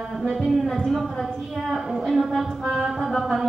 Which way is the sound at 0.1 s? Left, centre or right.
Centre.